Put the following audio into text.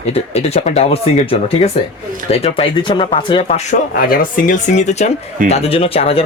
এটা হচ্ছে আপনার ডাবল সিঙ্গের জন্য, ঠিক আছে? তো এটার প্রাইস দিচ্ছি আমরা 5500, আর যারা সিঙ্গেল সিং নিতে চান তাদের জন্য 4000।